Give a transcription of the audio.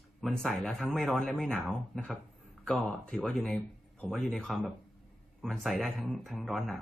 มันใส่แล้วทั้งไม่ร้อนและไม่หนาวนะครับ ก็ถือว่าอยู่ในผมว่าอยู่ในความแบบ มันใส่ได้ทั้งร้อนหนาว